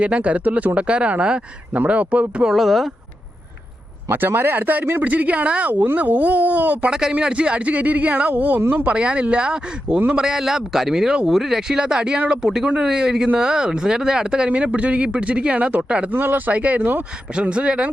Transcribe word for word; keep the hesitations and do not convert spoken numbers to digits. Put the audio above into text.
കയറ്റാൻ കരുത്തുള്ള ചൂണ്ടക്കാരാണ് നമ്മുടെ ഒപ്പം ഇപ്പോൾ ഉള്ളത്. മച്ചന്മാരെ, അടുത്ത കരിമീൻ പിടിച്ചിരിക്കുകയാണ്. ഒന്ന് ഓ പടക്കരിമീൻ അടിച്ച് അടിച്ച് കയറ്റിയിരിക്കുകയാണ്. ഓ ഒന്നും പറയാനില്ല, ഒന്നും പറയാനില്ല. കരിമീനുകൾ ഒരു രക്ഷയില്ലാത്ത അടിയാണ് ഇവിടെ പൊട്ടിക്കൊണ്ടിരിക്കുന്നത്. റിൻസൻ ചേട്ടൻ ദേ അടുത്ത കരിമീനെ പിടിച്ചിരിക്കും പിടിച്ചിരിക്കുകയാണ്. തൊട്ടടുത്തു നിന്നുള്ള സ്ട്രൈക്കായിരുന്നു. പക്ഷേ റിൻസൻ ചേട്ടൻ.